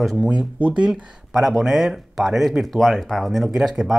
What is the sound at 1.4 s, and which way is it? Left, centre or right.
Speech, centre.